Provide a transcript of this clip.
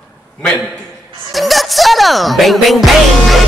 Menti. 것처럼. Bang bang bang.